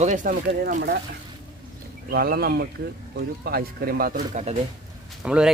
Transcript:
അപ്പോൾ ഗൈസ്, നമുക്കത് നമ്മുടെ വെള്ളം നമുക്ക് ഒരു ഐസ്ക്രീം പാത്രം എടുക്കാട്ടത്. നമ്മളൊരു.